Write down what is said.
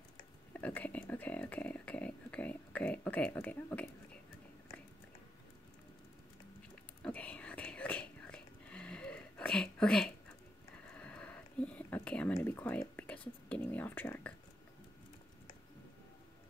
Okay. Okay, I'm gonna be quiet because it's getting me off track.